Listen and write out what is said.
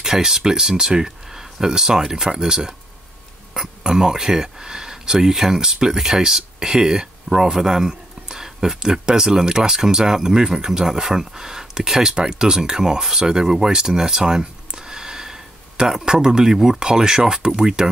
Case splits into at the side. In fact, there's a mark here, so you can split the case here rather than the bezel and the glass comes out, the movement comes out the front, the case back doesn't come off, so they were wasting their time. That probably would polish off, but we don't.